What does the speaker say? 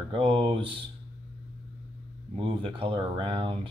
Goes, move the color around.